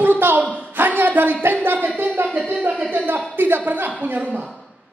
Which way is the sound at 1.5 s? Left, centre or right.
Right.